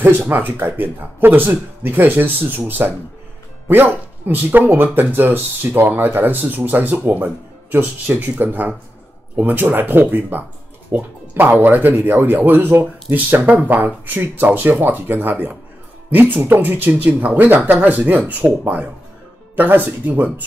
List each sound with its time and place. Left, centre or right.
0.0 s speech: right